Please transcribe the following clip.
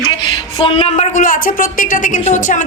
যে ফোন নাম্বারগুলো আছে প্রত্যেকটাতে কিন্তু হচ্ছে।